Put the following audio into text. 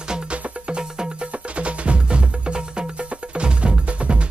(no speech)